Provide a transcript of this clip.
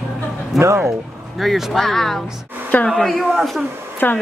No. No, your spider rolls. Jonathan. Oh, you awesome. Jonathan.